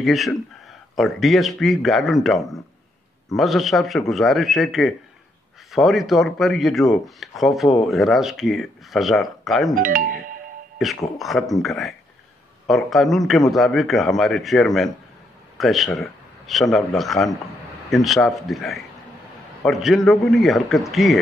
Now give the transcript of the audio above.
और DSP garden town Mazhar साहब से गुजारिश है कि फौरी तौर पर ये जो खौफ व हिरास की फ़ज़ा कायम हुई है इसको ख़त्म कराएं और क़ानून के मुताबिक हमारे चेयरमैन कैसर सनाउल्लाह ख़ान को इंसाफ दिलाएं और जिन लोगों ने ये हरकत की है।